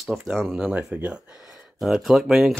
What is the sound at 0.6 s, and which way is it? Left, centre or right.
Speech, centre.